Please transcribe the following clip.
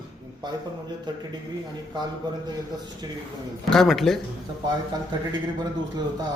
पाय पण म्हणजे 30 डिग्री आणि कालपर्यंत गेलं तर 60 डिग्रीपर्यंत गेला. काय म्हटले? त्यांचा पाय काल 30 डिग्रीपर्यंत उचलत होता.